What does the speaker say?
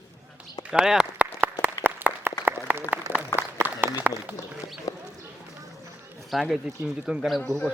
टाळ्या. इंग्लिशमध्ये. सांगायचे की तिथून का नाही.